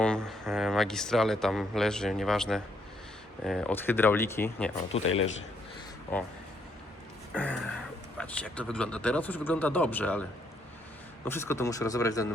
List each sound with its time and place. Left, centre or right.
0.0 s speech: centre
4.9 s speech: left
6.1 s speech: centre
7.3 s speech: centre
11.3 s speech: centre